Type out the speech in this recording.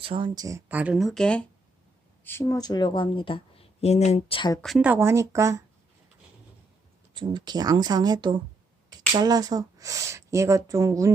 이제 마른 흙에 심어주려고 합니다. 얘는 잘 큰다고 하니까 좀 이렇게 앙상해도 이렇게 잘라서 얘가 좀.